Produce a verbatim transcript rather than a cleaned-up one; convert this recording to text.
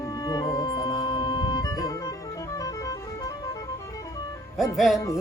อยู่สนาม แฟนแฟน